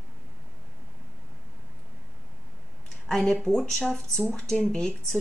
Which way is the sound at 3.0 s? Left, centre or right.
Centre.